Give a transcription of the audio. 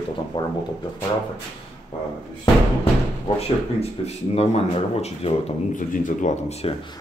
Там поработал перфоратор. И все. Ну, вообще, в принципе, нормально рабочие делают, там, ну, за день, за два там все.